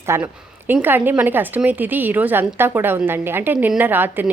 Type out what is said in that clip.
ఇంకా అండి మనకి అష్టమి తిథి ఈరోజు అంతా కూడా ఉందండి. అంటే నిన్న రాత్రి.